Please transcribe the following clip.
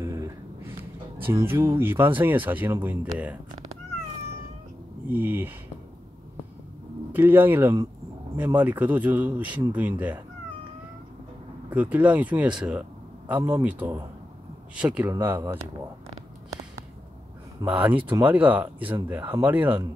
진주 이반성에 사시는 분인데 이 길냥이를 몇 마리 거둬주신 분인데 그 길냥이 중에서 암놈이 또 새끼를 낳아가지고 많이 두 마리가 있었는데 한 마리는.